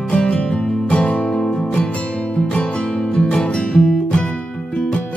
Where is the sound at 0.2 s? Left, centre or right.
Left.